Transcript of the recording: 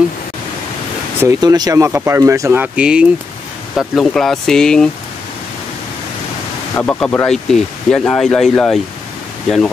So ito na siya mga ka-farmers, ang aking tatlong klaseng abaca variety. Yan ay laylay. Yan.